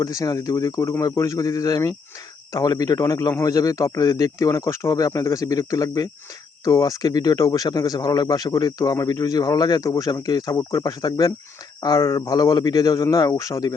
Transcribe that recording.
করতেছি না, যদি ওরকমভাবে পরিচয় দিতে চাই আমি তাহলে ভিডিওটা অনেক লং হয়ে যাবে, তো আপনাদের দেখতে অনেক কষ্ট হবে, আপনাদের কাছে বিরক্ত লাগবে। তো আজকের ভিডিওটা অবশ্যই আপনার কাছে ভালো লাগবে আশা করি। তো আমার ভিডিও যদি ভালো লাগে তো অবশ্যই আমাকে সাপোর্ট করে পাশে থাকবেন, আর ভালো ভালো ভিডিও দেওয়ার জন্য উৎসাহ দিবেন।